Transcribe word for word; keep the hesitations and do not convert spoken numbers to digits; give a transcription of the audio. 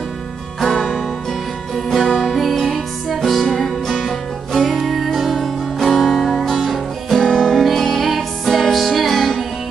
Are the only exception. You are the only exception.